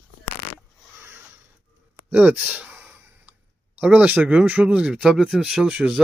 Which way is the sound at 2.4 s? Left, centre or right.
Right.